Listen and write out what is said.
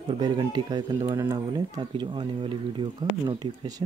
और बेल घंटी का आइकन दबाना ना भूलें ताकि जो आने वाली वीडियो का नोटिफिकेशन।